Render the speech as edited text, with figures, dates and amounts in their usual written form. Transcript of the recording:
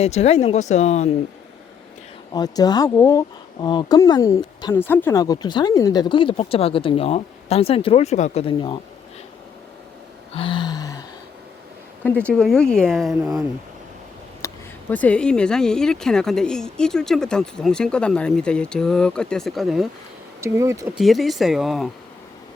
제가 있는 곳은 저하고 금만 타는 삼촌하고 두 사람이 있는데도 거기도 복잡하거든요. 다른 사람이 들어올 수가 없거든요. 아, 근데 지금 여기에는 보세요. 이 매장이 이렇게나 근데 이 줄 전부 다 동생 거단 말입니다. 저 끝에서 거든. 지금 여기 또 뒤에도 있어요.